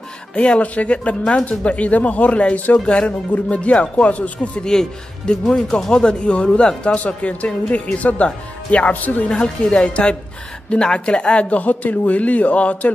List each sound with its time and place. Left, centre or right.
0.3 s speech: left
4.6 s speech: left
9.3 s speech: left